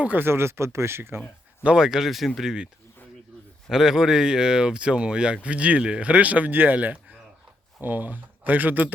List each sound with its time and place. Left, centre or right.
0.0 s speech: right
0.3 s speech: right
1.6 s speech: centre
3.7 s speech: centre; by 8.9 s right